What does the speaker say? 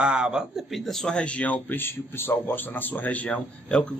Depende da sua região, o peixe que o pessoal gosta na sua região é o que